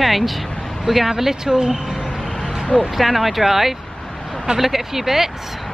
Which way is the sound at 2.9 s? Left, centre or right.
Centre.